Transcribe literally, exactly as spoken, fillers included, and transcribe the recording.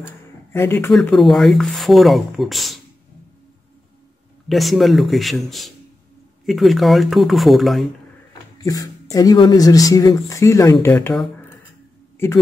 and it will provide four outputs, decimal locations. It will call two to four line. If anyone is receiving three line data, it will